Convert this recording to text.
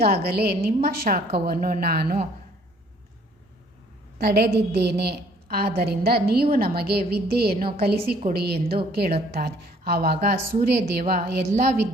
ಈಗಾಗಲೇ ನಿಮ್ಮ ಶಾಖವನ್ನು ನಾನು ತಡೆದಿದ್ದೇನೆ, ಆದ್ದರಿಂದ ನೀವು ನಮಗೆ ವಿದ್ಯೆಯನ್ನು ಕಲಿಸಿಕೊಡಿ ಎಂದು ಕೇಳುತ್ತಾನೆ. ಆವಾಗ ಸೂರ್ಯದೇವ ಎಲ್ಲ.